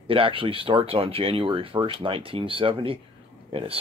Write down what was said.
It actually starts on January 1st, 1970, and it